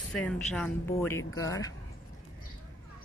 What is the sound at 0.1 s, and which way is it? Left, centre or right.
Speech, centre.